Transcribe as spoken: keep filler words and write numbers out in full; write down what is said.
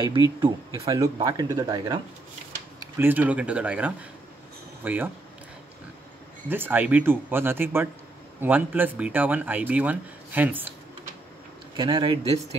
I B two. If I look back into the diagram, please do look into the diagram over here. This I B two was nothing but one plus beta one I B one. Hence, can I write this thing?